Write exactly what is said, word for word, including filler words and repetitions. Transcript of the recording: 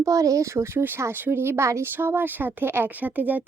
পরে শ্বশুর শাশুড়ি বাড়ির সবার সাথে একসাথে যাচ্ছি।